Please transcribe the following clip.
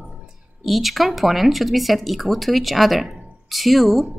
Each component should be set equal to each other. 2.